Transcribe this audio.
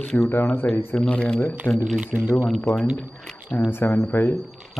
Suit ആവണ size എന്ന് പറയുന്നത് 26 × 1.75.